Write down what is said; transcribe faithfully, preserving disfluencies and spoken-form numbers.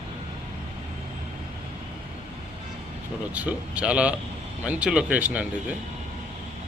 చూడవచ్చు, చాలా మంచి లొకేషన్ అండి ఇది.